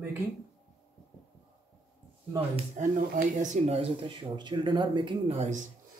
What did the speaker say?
Making noise, NOISE, noise होता है शोर। Children are making noise.